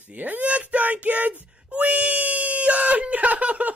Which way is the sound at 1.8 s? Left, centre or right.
Right.